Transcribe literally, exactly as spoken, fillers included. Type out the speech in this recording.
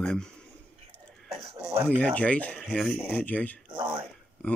Um, oh yeah, Jade. Yeah, yeah, Jade. Oh.